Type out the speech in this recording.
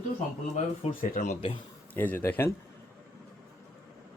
সম্পূর্ণভাবে ফুটছে এটার মধ্যে। এই যে দেখেন।